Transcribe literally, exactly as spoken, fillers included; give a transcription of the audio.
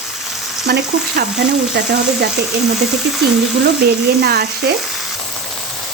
মানে খুব সাবধানে উল্টাতে হবে যাতে এর মধ্যে থেকে চিংড়িগুলো বেরিয়ে না আসে।